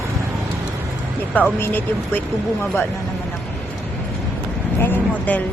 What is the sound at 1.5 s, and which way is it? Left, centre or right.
Speech, left.